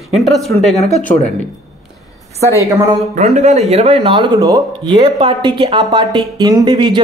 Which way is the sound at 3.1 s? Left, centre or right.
Right.